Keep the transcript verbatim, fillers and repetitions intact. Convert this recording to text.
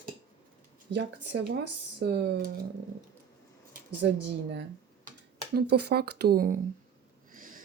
Як це вас е, задіне? Ну, по факту.